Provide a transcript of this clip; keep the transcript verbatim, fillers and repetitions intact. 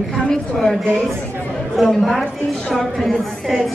Coming to our days, Lombardy sharpened its.